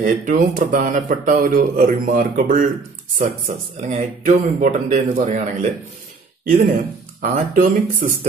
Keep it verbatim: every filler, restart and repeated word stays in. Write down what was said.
ഏറ്റവും പ്രധാനപ്പെട്ട ഒരു റിമാർക്കബിൾ സക്സസ് അല്ലെങ്കിൽ ഏറ്റവും ഇമ്പോർട്ടന്റ് എന്ന് പറയുകയാണെങ്കിൽ ഇതിന് ആറ്റോമിക് സിസ്റ്റം.